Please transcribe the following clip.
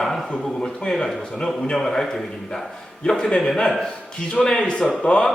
교부금을 통해 가지고서는 운영을 할 계획입니다. 이렇게 되면은 기존에 있었던